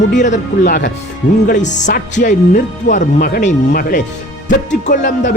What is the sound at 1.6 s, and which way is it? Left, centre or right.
Speech, left.